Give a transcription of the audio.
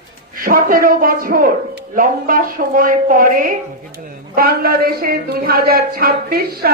17 বছর লম্বা সময় পরে বাংলাদেশে 2026।